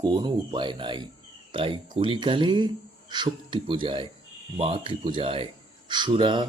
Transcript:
কোনো উপায় নাই। তাই কলিকালে শক্তি পূজায়, মাতৃপূজায় সুরা।